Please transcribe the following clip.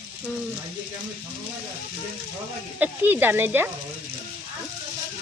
কি ধান এটা?